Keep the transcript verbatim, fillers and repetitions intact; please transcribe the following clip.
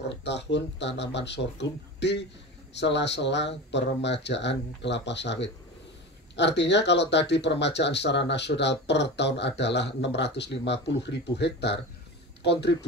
Per tahun tanaman sorghum di sela-sela peremajaan kelapa sawit. Artinya kalau tadi peremajaan secara nasional per tahun adalah enam ratus lima puluh ribu hektar, kontribusi